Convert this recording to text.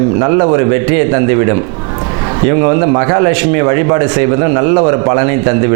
நல்ல ஒரு வெற்றியை தந்துவிடும். இவங்க வந்து மகாலட்சுமி வழிபாடு செய்வதும் நல்ல ஒரு பலனை தந்துவிடும்.